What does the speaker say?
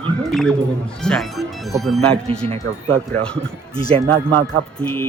ใช่ขอบคุณมากจริงๆนะครับพวกเรา ดีใจมากๆครับที่